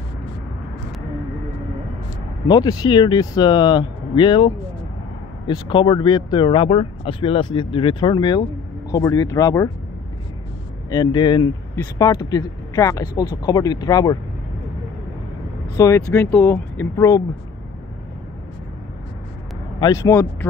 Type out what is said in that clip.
Notice here this wheel is covered with rubber, as well as the return wheel covered with rubber, and then this part of the truck is also covered with rubber, so it's going to improve a smooth.